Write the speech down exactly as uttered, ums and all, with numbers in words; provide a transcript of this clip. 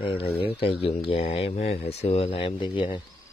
Đây là những cây vườn già em ha, hồi xưa là em đi.